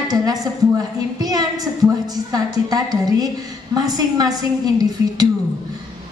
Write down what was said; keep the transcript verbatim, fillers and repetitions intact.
Adalah sebuah impian, sebuah cita-cita dari masing-masing individu.